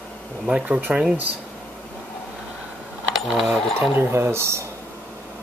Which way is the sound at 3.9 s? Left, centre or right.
Right.